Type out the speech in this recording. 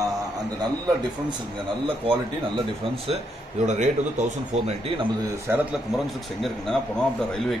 அந்த நல்ல டிஃப்ரென்ஸ் இருக்குங்க, நல்ல குவாலிட்டி, நல்ல டிஃப்ரென்ஸ். இதோட ரேட் வந்து 1490. நமது சேலத்தில் குமரன் சில்க்ஸ் எங்கே இருக்குன்னா பொனாப்டா ரயில்வே.